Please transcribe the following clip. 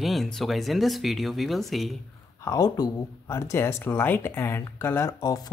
Again, so guys, in this video we will see how to adjust light and color of